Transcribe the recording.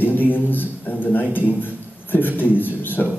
Indians in the 1950s or so.